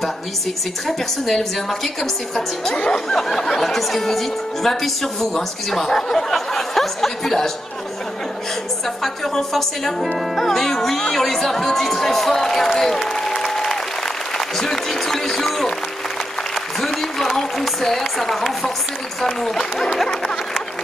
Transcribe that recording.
Bah oui, c'est très personnel, vous avez remarqué comme c'est pratique. Alors qu'est-ce que vous dites? Je m'appuie sur vous, hein, excusez-moi. Parce que j'ai plus l'âge. Ça fera que renforcer l'amour. Mais oui, on les applaudit très fort, regardez. Je le dis tous les jours. Venez me voir en concert, ça va renforcer votre amour.